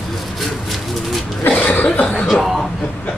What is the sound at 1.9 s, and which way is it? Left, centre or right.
Chuckle, left.